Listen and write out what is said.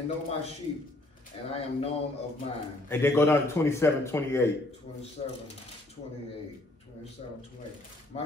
Know my sheep, and I am known of mine. And then go down to 27, 28. 27, 28, 27, 28. My